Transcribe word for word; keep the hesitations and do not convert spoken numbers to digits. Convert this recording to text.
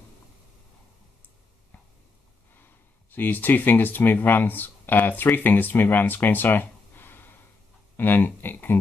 So use two fingers to move around, uh, three fingers to move around the screen, sorry. And then it can